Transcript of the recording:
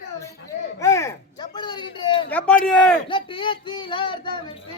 எப்படி வருகின்றேன்? எப்படி? நெற்றியத்திலர்.